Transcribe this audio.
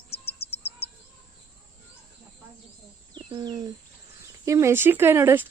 ಈ ಮೆಣಸಿನ್ಕಾಯಿ ನೋಡಷ್ಟು.